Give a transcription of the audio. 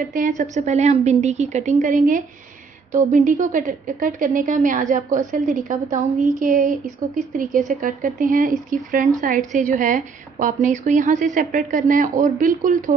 करते हैं। सबसे पहले हम भिंडी की कटिंग करेंगे। तो भिंडी को कट करने का मैं आज आपको असल तरीका बताऊंगी कि इसको किस तरीके से कट करते हैं। इसकी फ्रंट साइड से जो है वो आपने इसको यहाँ से सेपरेट करना है और बिल्कुल थोड़ा।